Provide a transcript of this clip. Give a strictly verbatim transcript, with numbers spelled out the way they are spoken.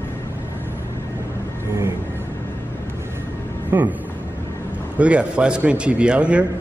Hmm. Hmm. We got a flat screen T V out here.